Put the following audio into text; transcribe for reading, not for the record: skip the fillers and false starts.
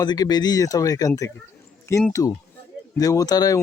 আমাদেরকে বেরিয়ে যেতে হবে এখান থেকে। কিন্তু দেবতারা।